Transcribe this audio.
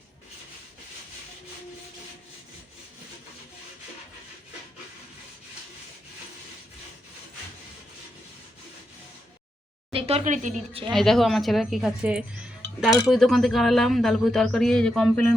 তরকারিতে দিচ্ছে। এই দেখো আমার ছেলে কি খাচ্ছে, ডালপুরি দোকান থেকে আনলাম ডালপুরি তরকারি, এই যে কমপ্লেন।